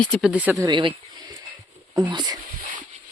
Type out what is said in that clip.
250 гривень. Ось.